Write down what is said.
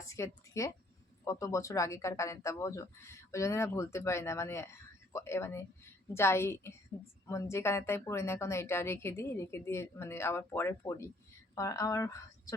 আজকের থেকে কত বছর আগেকার কানেরটা বোঝো, ওই জন্য না ভুলতে পারি না। মানে মানে যাই মানে যে কানেরটাই পরি না কেন এটা রেখে দিই, রেখে দিয়ে মানে আবার পরে পরি। আমার।